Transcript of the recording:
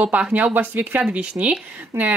Pachniał, właściwie kwiat wiśni.